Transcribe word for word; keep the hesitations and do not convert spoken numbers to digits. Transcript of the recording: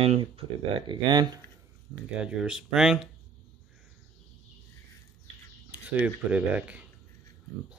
And you put it back again. You got your spring, so you put it back in